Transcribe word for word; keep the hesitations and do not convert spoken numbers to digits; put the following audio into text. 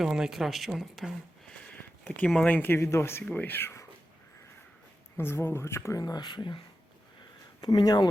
Всього найкращого, напевно. Такий маленький відосик вийшов з Волгочкою нашою. Поміняло.